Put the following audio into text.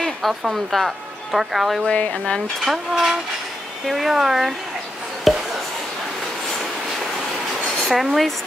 Up from that dark alleyway, and then ta-da! Here we are. Families